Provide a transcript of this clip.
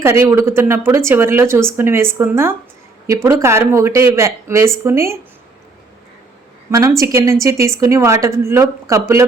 Curry ఉడుకుతున్నప్పుడు చివరిలో చూసుకుని వేసుకుందాం. ఇప్పుడు కారం ఒకటే వేసుకుని మనం చికెన్ నుంచి తీసుకుని వాటర్లో కప్పులో.